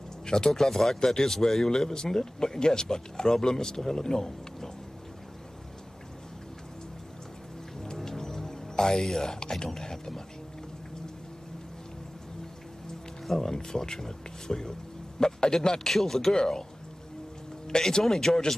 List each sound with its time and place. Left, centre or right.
0.2 s a sound: left
0.5 s speech: centre
7.8 s music: centre
9.0 s speech: centre
13.2 s music: centre
13.5 s a man's voice: centre
15.9 s speech: centre
17.6 s speech: left